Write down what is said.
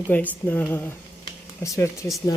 Guys, na kaswertres na.